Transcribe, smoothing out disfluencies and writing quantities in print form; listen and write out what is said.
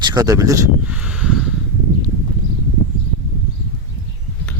Çıkabilir.